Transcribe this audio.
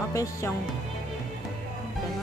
Ob peb xyoos. Cov no.